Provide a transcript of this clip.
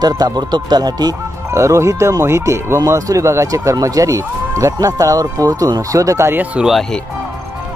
तर ताबडतोब तलाठी रोहित मोहिते व महसूल विभागाचे कर्मचारी घटनास्थळावर पोहोचून शोधकार्य सुरू आहे.